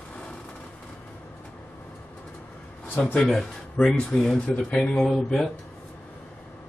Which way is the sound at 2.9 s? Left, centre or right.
Left.